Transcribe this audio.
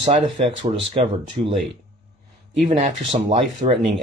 Side effects were discovered too late. Even after some life-threatening